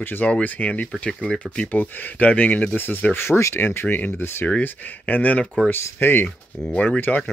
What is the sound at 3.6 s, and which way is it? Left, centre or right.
Speech, left.